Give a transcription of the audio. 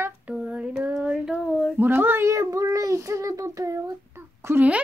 돌돌돌. 뭐라고? 얘 몰래 이쪽에도 들어왔다. 그래?